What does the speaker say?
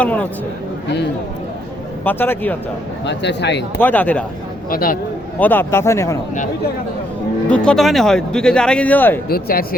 মনে হচ্ছে। বাচ্চারা কি বাচ্চা? বাচ্চা সাইল। কয় দাঁত এরা? অদাঁত। অদাঁত, দাঁত হয়নি এখনো? না। দুধ কতখানি হয়? 2 কেজি 2.5 কেজি হয়? দুধ 4।